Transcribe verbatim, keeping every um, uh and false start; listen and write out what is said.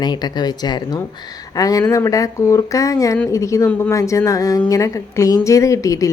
ആയിട്ടൊക്കെ വെച്ചായിരുന്നു. അങ്ങനെ നമ്മുടെ കൂർക്ക ഞാൻ ഇതിക്ക് മുമ്പ് വാങ്ങിച്ച ഇങ്ങനെ ക്ലീൻ ചെയ്ത് കിട്ടിയിട്ടില്ല.